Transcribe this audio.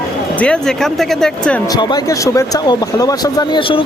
যে যেখান থেকে দেখছেন সবাইকে শুভেচ্ছা ও ভালোবাসা জানিয়ে শুরু।